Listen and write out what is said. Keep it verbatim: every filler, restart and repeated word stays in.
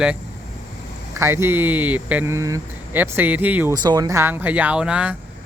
เลย ใครที่เป็น เอฟ ซี ที่อยู่โซนทางพะเยานะ